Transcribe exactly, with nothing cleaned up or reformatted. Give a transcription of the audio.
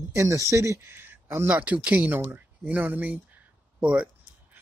In the city, I'm not too keen on her. You know what I mean? But